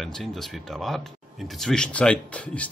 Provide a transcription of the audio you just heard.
Sinn, dass wir da warten. In der Zwischenzeit ist